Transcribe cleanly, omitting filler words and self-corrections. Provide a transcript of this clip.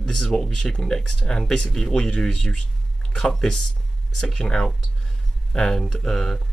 This is what we'll be shaping next, and basically all you do is you cut this section out and